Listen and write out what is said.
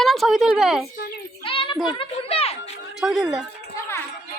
না, ছবি তুলবে, দে, ছবি তুলবে।